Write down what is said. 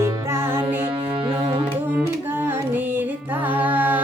প্রাণে নতুন গানের তান।